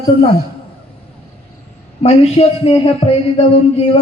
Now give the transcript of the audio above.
നടത്തുന്ന മനുഷ്യ സ്നേഹ പ്രേരിതവും.